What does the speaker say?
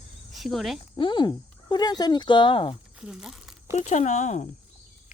시골에? 응, 훈련소니까. 그런가? 그렇잖아.